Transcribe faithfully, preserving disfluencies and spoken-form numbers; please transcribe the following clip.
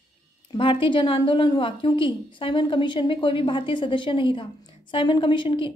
भारतीय जन आंदोलन हुआ क्योंकि साइमन कमीशन में कोई भी भारतीय सदस्य नहीं था। साइमन कमीशन की।